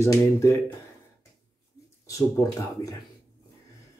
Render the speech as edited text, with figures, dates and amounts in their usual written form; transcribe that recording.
Decisamente sopportabile.